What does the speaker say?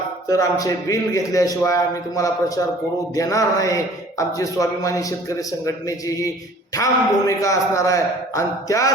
तर आमचे बिल घेतल्याशिवाय आम्ही तुम्हाला प्रचार करू देणार नाही. आमची स्वाभिमानी शेतकरी संघटनेची ही ठाम भूमिका असणार आहे आणि त्या.